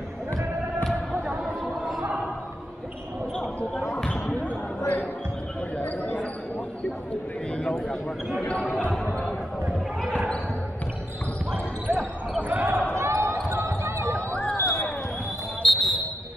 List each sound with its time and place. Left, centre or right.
1.1 s a sound: right
4.4 s basketball bounce: left
7.5 s a sound: centre
8.5 s speech: left
11.9 s basketball bounce: right
12.9 s basketball bounce: right
14.6 s basketball bounce: left
15.6 s basketball bounce: centre